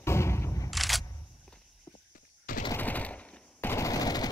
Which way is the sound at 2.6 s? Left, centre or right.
Centre.